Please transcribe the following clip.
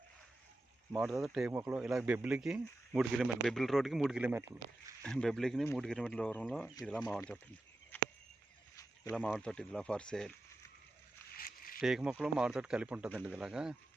మామిడి తోట టేకు మొక్కలు ఇలా బెబ్బిలికి 3 కిలోమీటర్లు, బెబ్బిలి రోడ్డుకి 3 కిలోమీటర్లు, బెబ్బిలికి 3 కిలోమీటర్ల దూరంలో ఇది ఇలా మామిడి తోట ఉంది. ఇలా మామిడి తోట ఇది ఇలా ఫర్ సేల్. టేకు మొక్కలు మామిడి తోట కలిపి ఉంటుందండి ఇది ఇలాగా.